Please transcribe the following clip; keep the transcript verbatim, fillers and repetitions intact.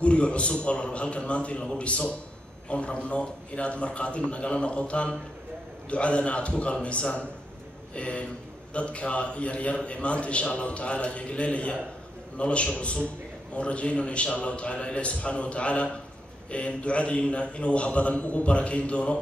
Guriga cusub oo la rabo halkan maanta in lagu dhiso, oon rabno inaad markhaati nagala noqotaan, ducadana aad ku kaalmaysaan dadka yaryar ee maanta insha Allahu tacaala yegleelaya nolosha cusub, oon rajaynayno insha Allahu tacaala Ilahi subxaanahu wa tacaala ducadiina inuu wax badan ugu barakayn doono.